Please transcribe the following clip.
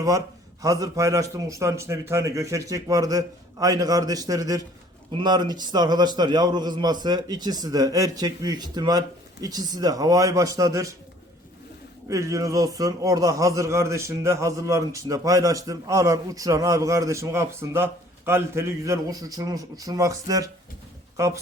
Var. Hazır paylaştığım kuşların içinde bir tane gökerkek vardı. Aynı kardeşleridir. Bunların ikisi de arkadaşlar yavru kızması. İkisi de erkek büyük ihtimal. İkisi de havai baştadır. Bilginiz olsun. Orada hazır kardeşim de hazırların içinde paylaştım. Alan uçuran abi kardeşim kapısında kaliteli güzel kuş uçurmak ister. Kapısı.